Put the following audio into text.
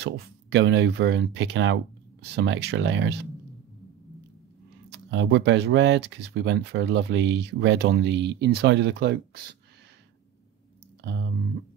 Sort of going over and picking out some extra layers. Wordbearer's red, because we went for a lovely red on the inside of the cloaks.